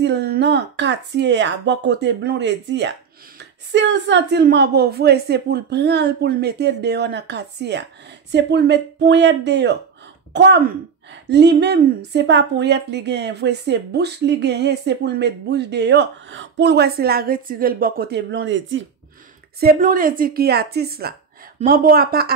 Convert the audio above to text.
L nan katye a bò kote Blondedy a. Si l santi l manbo vre se pou l pran l pou l mete l deyò nan katye a. Se pou l met ponyèt deyò. Kòm li menm se pa ponyèt li genyen vre se bouch li genyen se pou l met bouch deyò pou l wè si la retire l bò kote Blondedy. Se Blondedy ki atis la. Manbo a pa.